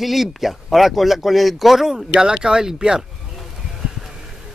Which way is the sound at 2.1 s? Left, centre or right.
Centre.